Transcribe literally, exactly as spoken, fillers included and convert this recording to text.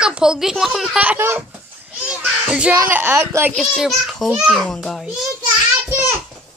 A Pokemon battle? They're trying to act like it's their Pokemon, guys.